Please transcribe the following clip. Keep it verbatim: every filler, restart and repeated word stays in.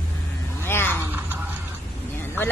Ayan. Ayan. Wala.